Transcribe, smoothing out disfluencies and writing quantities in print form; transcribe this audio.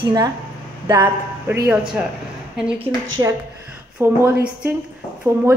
Tina.realtor, and you can check for more listing, for more.